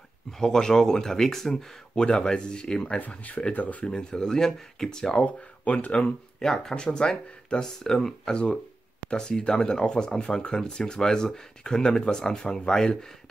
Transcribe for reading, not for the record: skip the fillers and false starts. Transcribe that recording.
im Horrorgenre unterwegs sind oder weil sie sich eben einfach nicht für ältere Filme interessieren, gibt's ja auch. Und ja, kann schon sein, dass sie damit dann auch was anfangen können, beziehungsweise die können damit was anfangen, weil